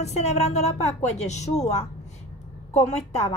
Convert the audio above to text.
Celebrando la Pascua, Yeshua, ¿cómo estaba?